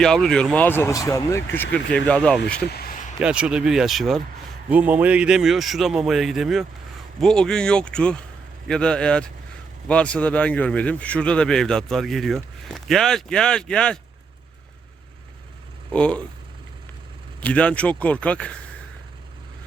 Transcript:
Yavru diyorum, ağız alışkanlığı. Küçük ırk evladı almıştım. Gerçi o da bir yaşı var. Bu mamaya gidemiyor. Şu da mamaya gidemiyor. Bu o gün yoktu. Ya da eğer varsa da ben görmedim. Şurada da bir evlat var, geliyor. Gel gel gel. O giden çok korkak.